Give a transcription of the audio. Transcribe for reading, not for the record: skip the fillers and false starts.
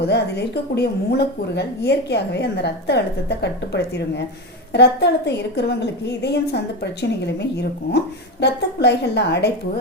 அதில் இருக்கக்கூடிய மூலக்கூறுகள் இயற்கையாகவே அந்த ரத்த அழுத்தத்தை கட்டுப்படுத்திடுங்க. ரத்த அழுத்தம் இருக்கிறவங்களுக்கு இதயம் சார்ந்த பிரச்சனைகளுமே இருக்கும். இரத்த குழாய்களில் அடைப்பு,